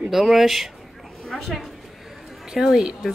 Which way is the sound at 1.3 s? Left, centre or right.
Centre.